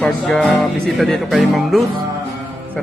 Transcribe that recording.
Pagbisita dito kay Ma'am Luz.